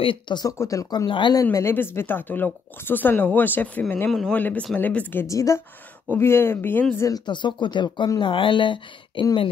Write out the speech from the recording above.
تساقط القمل على الملابس بتاعته، خصوصا لو هو شاف في منامه ان هو لابس ملابس جديدة وبينزل تساقط القمل على الملابس.